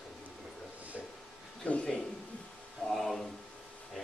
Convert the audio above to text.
2 feet.